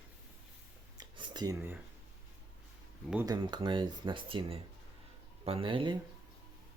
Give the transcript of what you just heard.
Стіни. Будемо клеїти на стіни панелі.